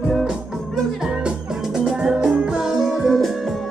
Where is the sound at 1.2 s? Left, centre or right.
Centre.